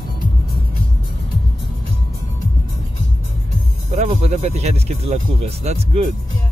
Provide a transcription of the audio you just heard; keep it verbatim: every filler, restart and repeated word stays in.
Μπράβο που δεν πετυχαίνεις και τις λακκούβες. That's good.